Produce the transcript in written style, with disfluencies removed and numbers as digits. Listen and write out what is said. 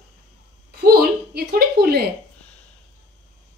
फूल? ये थोड़ी फूल है।